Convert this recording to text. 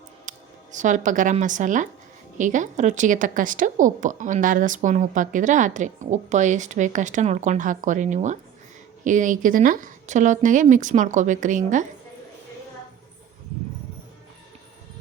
ಸ್ವಲ್ಪ ಗರಂ ಮಸಾಲ, ಈಗ ರುಚಿಗೆ ತಕ್ಕಷ್ಟು ಉಪ್ಪು, ಒಂದು ಅರ್ಧ ಸ್ಪೂನ್ ಉಪ್ಪು ಹಾಕಿದ್ರೆ ಆತ್ರಿ. ಉಪ್ಪು ಎಷ್ಟು ಬೇಕಷ್ಟು ನೋಡ್ಕೊಂಡು ಹಾಕೋರಿ ನೀವು. ಈಗ ಇದನ್ನು ಚಲೋ ಹೊತ್ನಾಗೆ ಮಿಕ್ಸ್ ಮಾಡ್ಕೋಬೇಕ್ರಿ ಹಿಂಗೆ.